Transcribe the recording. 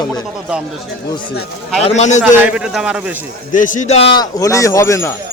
তত দাম বেশি। বুঝছি। তার মানে যে হাইব্রিডের দাম আরো বেশি। দেশিটা হলেই হবে না।